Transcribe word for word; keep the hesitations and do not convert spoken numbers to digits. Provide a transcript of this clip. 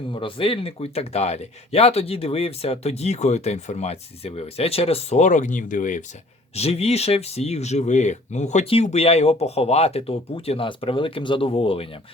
В морозильнику і так далі. Я тоді дивився, тоді, коли та інформація з'явилася. Я через сорок днів дивився. Живіше всіх живих. Ну, хотів би я його поховати, того Путіна, з превеликим задоволенням.